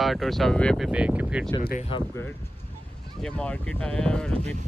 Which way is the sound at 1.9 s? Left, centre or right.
Centre.